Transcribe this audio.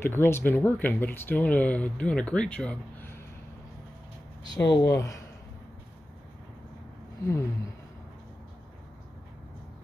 The grill's been working, but it's doing a great job. So,